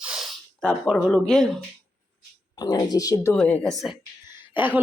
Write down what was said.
তারপর হলো গিয়ে এই যে সিদ্ধ হয়ে গেছে এখন।